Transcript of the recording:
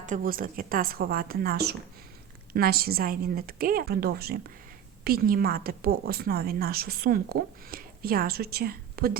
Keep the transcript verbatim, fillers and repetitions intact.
Вузлики та сховати нашу, наші зайві нитки. Продовжуємо піднімати по основі нашу сумку, в'яжучи по